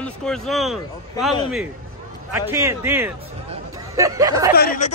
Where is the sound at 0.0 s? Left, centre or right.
Centre.